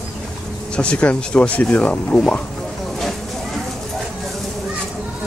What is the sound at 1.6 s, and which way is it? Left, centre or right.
Speech, left.